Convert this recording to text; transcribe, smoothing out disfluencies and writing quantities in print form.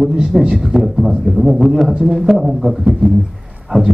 57年試掘やってますけども、58年から本格的に始